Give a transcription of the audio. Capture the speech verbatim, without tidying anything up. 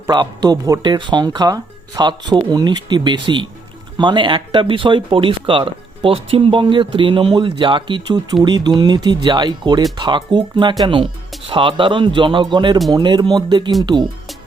প্রাপ্ত ভোটের সংখ্যা সাতশো উনিশটি বেশি। মানে একটা বিষয় পরিষ্কার, পশ্চিমবঙ্গে তৃণমূল যা কিছু চুরি দুর্নীতি যাই করে থাকুক না কেন, সাধারণ জনগণের মনের মধ্যে কিন্তু।